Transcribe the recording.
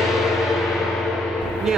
Не,